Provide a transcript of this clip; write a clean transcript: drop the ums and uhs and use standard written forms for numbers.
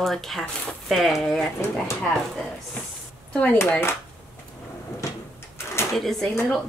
Cafe. I think I have this. So anyway, it is a little